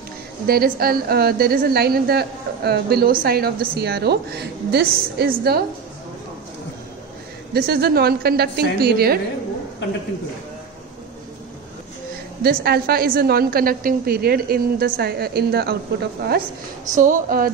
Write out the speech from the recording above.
There is a line in the below side of the CRO. This is the non-conducting period. Conducting period. This alpha is a non-conducting period in the output of ours. So.